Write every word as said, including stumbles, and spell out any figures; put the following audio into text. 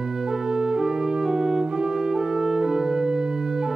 (no speech)